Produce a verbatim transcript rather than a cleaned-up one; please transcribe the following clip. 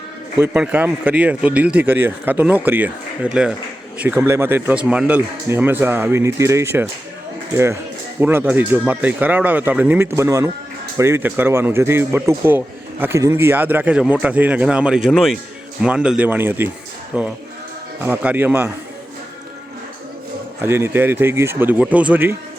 કોઈ પણ કામ કરીએ તો દિલથી કરીએ, કાં તો ન કરીએ. એટલે શ્રી ખંભલાઈ માતા ટ્રસ્ટ માંડલની હંમેશા આવી નીતિ રહી છે કે પૂર્ણતાથી જો માતાજી કરાવડાવે તો આપણે નિમિત્ત બનવાનું, પણ એવી રીતે કરવાનું જેથી બટુકો આખી જિંદગી યાદ રાખે છે મોટા થઈને ઘણા અમારી જનોઈ માંડલ દેવાની હતી. તો આવા કાર્યમાં આજે એની તૈયારી થઈ ગઈ છે, બધું ગોઠવશો જી.